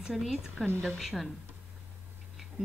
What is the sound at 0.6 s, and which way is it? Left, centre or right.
Speech, centre.